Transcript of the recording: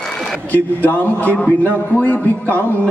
कि दाम के बिना कोई भी काम।